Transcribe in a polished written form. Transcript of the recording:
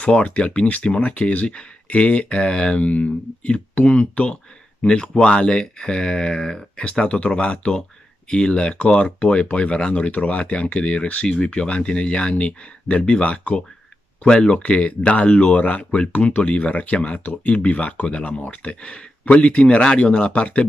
Forti alpinisti monachesi e il punto nel quale è stato trovato il corpo, e poi verranno ritrovati anche dei residui più avanti negli anni del bivacco, quello che da allora, quel punto lì, verrà chiamato il bivacco della morte. Quell'itinerario nella parte